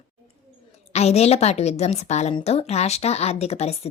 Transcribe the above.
5 ఏళ్ల పాటు విధ్వంస పాలనతో రాష్ట్ర ఆర్థిక పరిస్థితి.